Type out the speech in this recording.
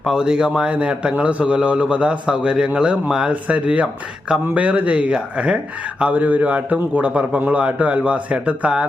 ഭൗതികമായ നേട്ടങ്ങൾ, സുഖലോലുപത, സൗകര്യങ്ങൾ, മാത്സര്യം, കമ്പയർ ചെയ്യുക, അവരിവരുമായിട്ടും കൂടപ്പറപ്പങ്ങളുമായിട്ടും അയൽവാസിയായിട്ട്.